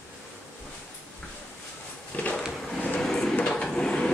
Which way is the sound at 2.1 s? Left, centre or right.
Left.